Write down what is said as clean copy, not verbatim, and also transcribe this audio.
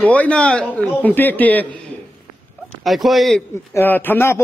ꯂꯣꯏꯅ ꯄꯨꯡꯇꯦꯛ ꯇꯦꯛꯑꯦ꯫ ꯑꯩꯈꯣꯏ ꯊꯝꯅꯥ꯫